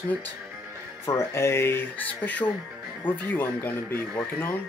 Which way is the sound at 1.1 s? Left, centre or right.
Left.